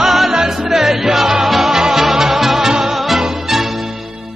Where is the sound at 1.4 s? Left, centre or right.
Centre.